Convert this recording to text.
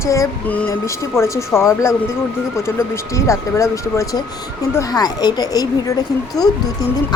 বৃষ্টি পড়েছে, সকালবেলা ঘুম থেকে উঠে থেকে প্রচণ্ড বৃষ্টি, রাত্রেবেলা বৃষ্টি পড়েছে। কিন্তু হ্যাঁ, এই ভিডিওটা কিন্তু 2-3 দিন।